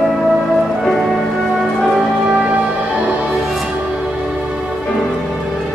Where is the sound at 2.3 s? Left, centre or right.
Right.